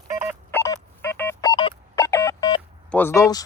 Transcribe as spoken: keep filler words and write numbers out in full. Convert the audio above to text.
Поздовж.